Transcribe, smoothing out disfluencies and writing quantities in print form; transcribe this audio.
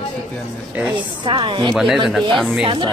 S. Momba anay zany Antanimena.